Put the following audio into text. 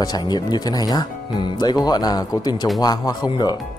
Trải nghiệm như thế này nhá. Đây có gọi là cố tình trồng hoa, hoa không nở.